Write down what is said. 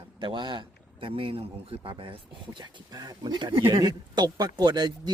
แต่ว่า แต่ main ของผมคือปลาแบส โอ้โหอยากคิดมากมันกัดเหยื่อนี่ตกปรากฏอะ